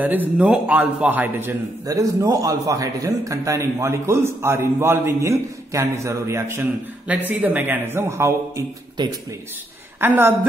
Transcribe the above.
There is no alpha hydrogen. There is no alpha hydrogen containing molecules are involving in Cannizaro reaction. Let's see the mechanism, how it takes place. And